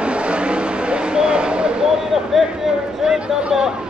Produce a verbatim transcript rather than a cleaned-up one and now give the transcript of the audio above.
This time, body in effect there in turn number.